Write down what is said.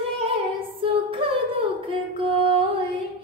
સુખ દુઃખ કોઈ.